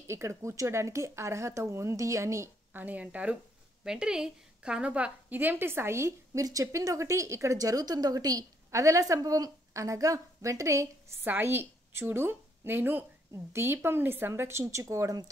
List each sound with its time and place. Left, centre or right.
0.0 s a woman's voice: right
2.7 s a woman's voice: right
7.5 s a woman's voice: right
11.2 s a woman's voice: right